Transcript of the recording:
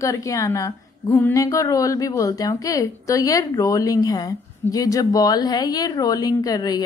करके आना, घूमने को रोल भी बोलते हैं। ओके, तो ये रोलिंग है, ये जो बॉल है ये रोलिंग कर रही है।